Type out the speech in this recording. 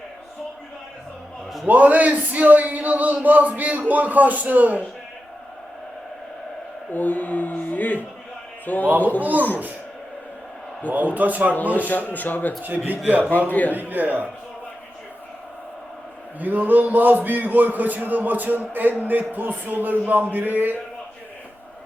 Valencia inanılmaz bir gol kaçtı. Oy. Son Mahmut mu vurmuş? Mahmut'a çarpmış. Mahmut'a çarpmış abi. Şey Biglia, pardon Biglia. Biglia'ya. İnanılmaz bir gol kaçırdı, maçın en net pozisyonlarından biri.